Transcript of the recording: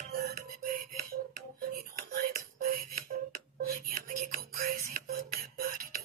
Lie to me, baby. You know I'm lying too, baby. Yeah, I make you go crazy. What that body do.